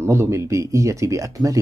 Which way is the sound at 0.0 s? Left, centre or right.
Right.